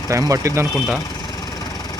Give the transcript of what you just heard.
Time పట్టిద్ది అనుకుంటా.